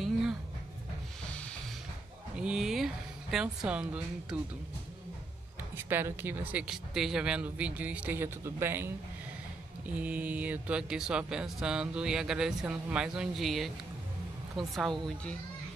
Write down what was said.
E pensando em tudo. Espero que você que esteja vendo o vídeo esteja tudo bem. E eu tô aqui só pensando e agradecendo por mais um dia com saúde.